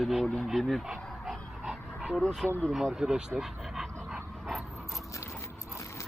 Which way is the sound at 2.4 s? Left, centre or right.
Right.